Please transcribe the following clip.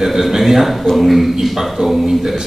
Atresmedia, con un impacto muy interesante.